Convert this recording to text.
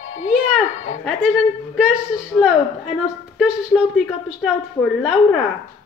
Ja, het is een kussensloop. En als kussensloop die ik had besteld voor Laura.